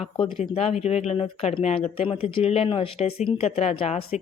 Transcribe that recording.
ಹಾಕೋದ್ರಿಂದ ಇರುವೆಗಳನ್ನೋದು ಕಡಿಮೆ ಆಗುತ್ತೆ. ಮತ್ತು ಜಿರಳೆನೂ ಅಷ್ಟೇ, ಸಿಂಕ್ ಹತ್ರ ಜಾಸ್ತಿ.